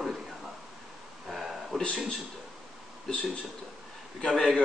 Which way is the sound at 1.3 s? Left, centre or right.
Centre.